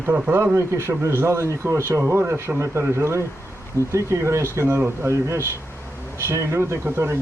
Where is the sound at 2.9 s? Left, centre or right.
Right.